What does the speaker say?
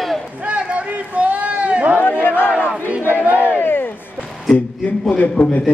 ¡Terrorismo es! ¡No llegar a fin de mes! El tiempo de prometer.